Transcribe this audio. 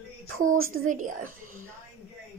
Pause the video.